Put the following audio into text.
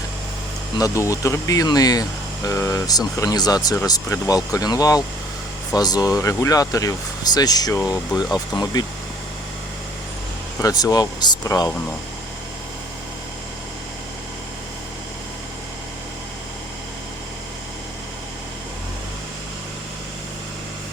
Надуву турбіни, синхронізацію розпредвал колінвал, фазорегуляторів, все, щоб автомобіль працював справно.